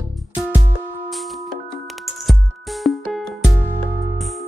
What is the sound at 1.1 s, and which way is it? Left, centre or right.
Music, centre.